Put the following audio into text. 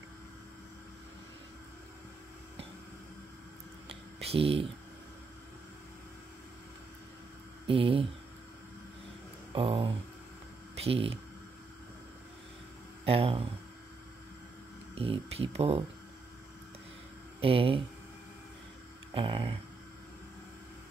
P E O P L E, people, A R.